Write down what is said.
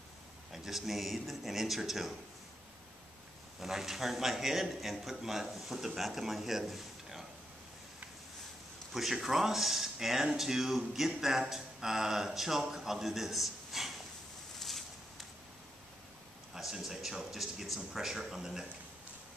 I just need an inch or two. Then I turn my head and put the back of my head down. Push across, and to get that choke, I'll do this. I shouldn't say choke, just to get some pressure on the neck.